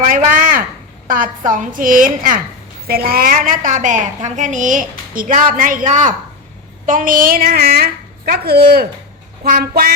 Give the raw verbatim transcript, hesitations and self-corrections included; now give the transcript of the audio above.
ไว้ว่าตัด สอง ชิ้นอ่ะเสร็จแล้วหน้าตาแบบทำแค่นี้อีกรอบนะอีกรอบ ตรงนี้นะคะก็คือความกว้าง